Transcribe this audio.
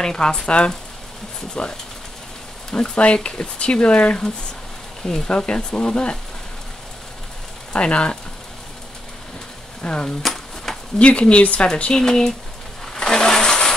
Pasta. This is what it looks like. It's tubular. Can you focus a little bit? Probably not. You can use fettuccine for this.